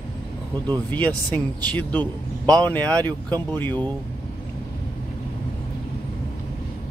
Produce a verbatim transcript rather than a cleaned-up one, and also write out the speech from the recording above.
Rodovia sentido Balneário Camboriú.